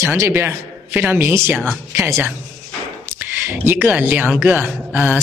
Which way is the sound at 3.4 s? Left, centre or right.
Right.